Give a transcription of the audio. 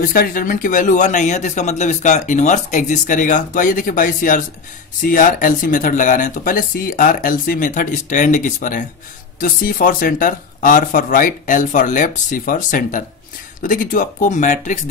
इसका डिटरमिनेंट की वैल्यू 1 नहीं है तो इसका मतलब इसका इनवर्स एग्जिस्ट करेगा। तो आइए देखिए भाई CRLC method लगा रहे हैं। तो पहले CRLC method stand किस पर है, तो C for centre, R for right, L for left, C for centre. तो देखिए जो आपको मैट्रिक्स